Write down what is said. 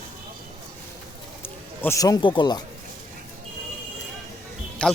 অসংখ্য কলা।